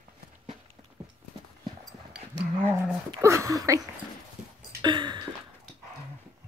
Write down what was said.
Oh my.